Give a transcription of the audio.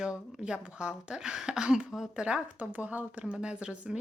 Я бухгалтер, а бухгалтера, хто бухгалтер, мене зрозуміє.